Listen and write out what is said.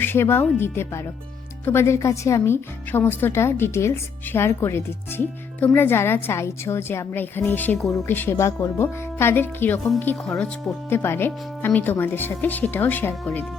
সেবাও দিতে পারো। তোমাদের কাছে আমি সমস্তটা ডিটেলস শেয়ার করে দিচ্ছি। তোমরা যারা চাইছো যে আমরা এখানে এসে গরুকে সেবা করব, তাদের কীরকম কি খরচ পড়তে পারে, আমি তোমাদের সাথে সেটাও শেয়ার করে দিচ্ছি।